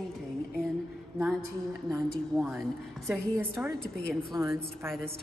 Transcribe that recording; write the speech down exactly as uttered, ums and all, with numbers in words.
Painting in nineteen ninety-one. So he has started to be influenced by this.